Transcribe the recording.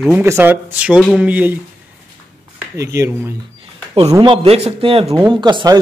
Room के साथ store room भी है जी, एक ये रूम है जी। और रूम आप देख सकते हैं, रूम का साइज़।